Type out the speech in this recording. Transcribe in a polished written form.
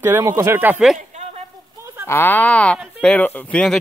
Queremos cocer café. Ah, pero fíjense.